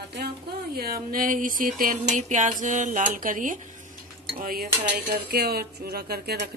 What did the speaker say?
हैं आपको। ये हमने इसी तेल में ही प्याज लाल करी है और ये फ्राई करके और चूरा करके रख।